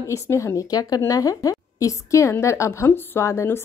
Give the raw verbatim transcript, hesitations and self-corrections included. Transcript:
इसमें हमें क्या करना है, इसके अंदर अब हम स्वाद अनुसार।